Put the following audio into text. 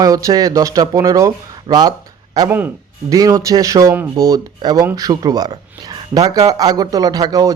হচ্ছে 10টা 15 রাত এবং দিন হচ্ছে সোম, বুধ এবং শুক্রবার। ঢাকা আগরতলা, ঢাকা ও।